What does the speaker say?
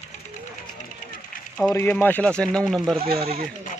और ये माशाल्लाह से 9 नंबर पे आ रही है।